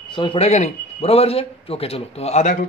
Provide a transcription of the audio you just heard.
સમજ પડે કે નહીં? બરોબર છે? ઓકે, ચલો, તો આ દાખલો.